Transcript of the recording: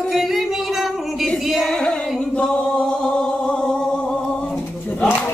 Que le miran diciendo.